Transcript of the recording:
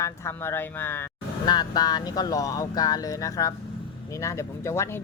ทำอะไรมา หน้าตานี่ก็หล่อเอาการเลยนะครับ นี่นะเดี๋ยวผมจะวัดให้